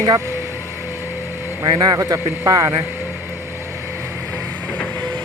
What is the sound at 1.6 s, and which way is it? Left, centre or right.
Speech, right.